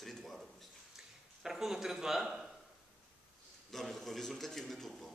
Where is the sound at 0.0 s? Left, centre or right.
Centre.